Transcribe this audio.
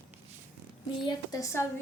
मी इयत्ता सहावी.